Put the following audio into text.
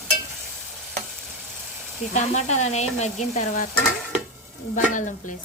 ఈ టమాటాలు అనేవి మగ్గిన తర్వాత బంగాళదుంపలు.